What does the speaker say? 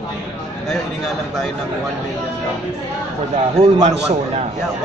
Ngayon, hininga lang tayo ng 1 million lang. For the whole month SONA. Yeah.